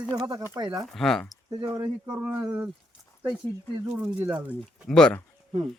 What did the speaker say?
जे होता का पहिला, त्याच्यावर ही करून तैशी ते जोडून दिलं अजून. बरं. हम्म.